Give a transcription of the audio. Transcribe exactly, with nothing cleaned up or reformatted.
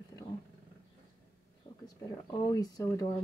If it'll focus better. Oh, he's so adorable.